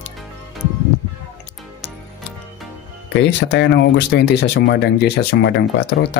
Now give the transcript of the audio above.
Okay, sa tayo ng August 20 sa sumadang 10 at sumadang 4,